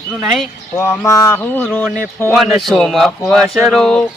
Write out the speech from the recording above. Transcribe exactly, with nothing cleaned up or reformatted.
પેલું નહીં, ફોમાં હુરો ને ફોન ફોન સોમાં ફોસરો.